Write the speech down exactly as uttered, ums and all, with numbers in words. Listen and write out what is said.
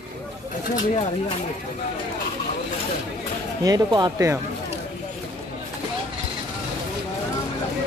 ऐसे भैया यहीं रुको, आते हैं हम।